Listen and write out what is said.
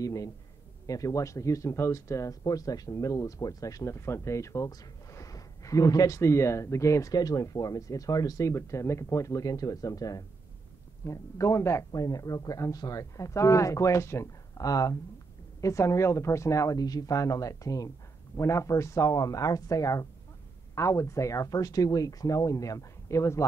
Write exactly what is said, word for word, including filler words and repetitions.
Evening. And if you watch the Houston Post uh, sports section, middle of the sports section, not the front page, folks, you will catch the uh, the game scheduling form. It's it's hard to see, but uh, make a point to look into it sometime. Yeah, going back, wait a minute, real quick. I'm sorry. To his That's all right. question. Uh, it's unreal the personalities you find on that team. When I first saw them, I say our, I would say our first two weeks knowing them, it was like.